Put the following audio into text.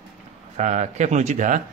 فكيف نوجدها؟